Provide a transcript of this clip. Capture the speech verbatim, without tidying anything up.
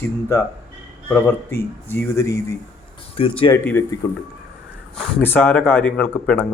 ചിന്ത, പ്രവൃത്തി, ജീവിത രീതി തീർച്ചയായിട്ടും ഈ വ്യക്തിക്കുണ്ട്. നിസ്സാര കാര്യങ്ങൾക്ക് പിണങ്ങും.